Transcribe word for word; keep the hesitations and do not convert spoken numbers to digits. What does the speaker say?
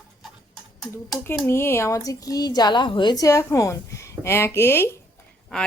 দুটোকে নিয়ে আমার যে কি জ্বালা হয়েছে এখন, এক এই। আর।